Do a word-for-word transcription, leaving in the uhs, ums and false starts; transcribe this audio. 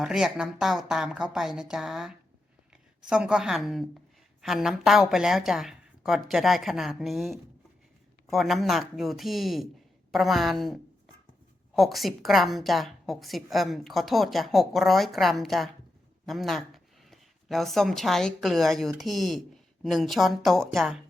เรียกน้ำเต้าตามเขาไปนะจ๊ะ ส้มก็หั่น หั่นน้ำเต้าไปแล้วจ้ะ ก็จะได้ขนาดนี้ ก็น้ำหนักอยู่ที่ประมาณ หกสิบ กรัมจ้ะหกสิบเอิมขอโทษจ้ะหกร้อยกรัมจ้ะ น้ำหนัก แล้วส้มใช้เกลืออยู่ที่หนึ่งช้อนโต๊ะจ้ะ